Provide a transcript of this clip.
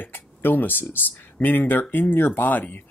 Illnesses, meaning they're in your body.